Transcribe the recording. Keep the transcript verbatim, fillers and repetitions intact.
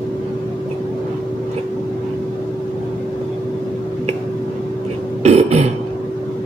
(no speech)